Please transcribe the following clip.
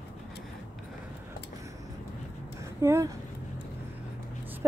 Yeah.